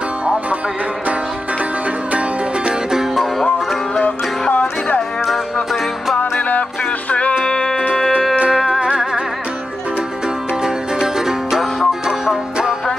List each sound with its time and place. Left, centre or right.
4.0 s music: left
5.2 s music: centre
6.1 s music: left
7.4 s music: centre
8.6 s music: centre
10.6 s music: centre